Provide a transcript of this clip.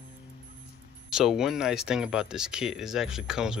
So one nice thing about this kit is it actually comes